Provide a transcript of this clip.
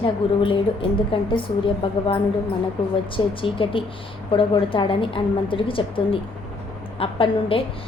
గురువు లేడు. ఎందుకంటే సూర్య భగవానుడు మనకు వచ్చే చీకటి పొడగొడతాడని హనుమంతుడికి చెప్తుంది. అప్పటి నుండే.